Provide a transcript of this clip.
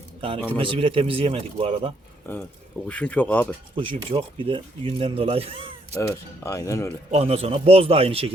Yani kümesi bile temizleyemedik bu arada. Evet. Kuşun çok abi. Kuşum çok. Bir de yünden dolayı. Evet. Aynen öyle. Ondan sonra boz da aynı şekilde.